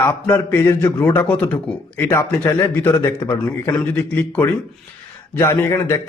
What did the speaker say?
আপনার পেজের যে গ্রোটা কতটুকু, এটা আপনি চাইলে ভিতরে দেখতে পারবেন। এখানে আমি যদি ক্লিক করি, যে আমি এখানে দেখতে